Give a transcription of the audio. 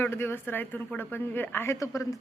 एवढे दिवस तर इथून पुढं पण आहे तोपर्यंत.